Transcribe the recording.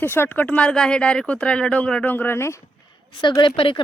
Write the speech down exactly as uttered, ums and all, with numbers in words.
ते शॉर्टकट मार्ग आहे डायरेक्ट उतरायला डोंगरा डोंगराने सगळे परिक्रमा.